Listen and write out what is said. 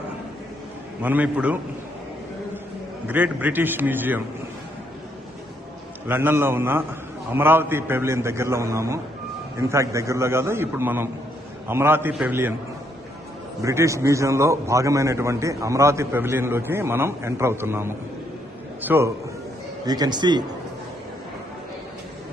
మనం ఇప్పుడు great British museum లండన్లో ఉన్న అమరావతి పెవిలియన్ దగ్గరలో ఉన్నాము. ఇన్ఫ్యాక్ట్ దగ్గరలో కాదు, ఇప్పుడు మనం అమరావతి పెవిలియన్, బ్రిటిష్ మ్యూజియంలో భాగమైనటువంటి అమరావతి పెవిలియన్లోకి మనం ఎంటర్ అవుతున్నాము. So you can see.